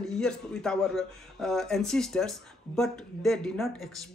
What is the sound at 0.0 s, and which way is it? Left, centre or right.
Speech, centre.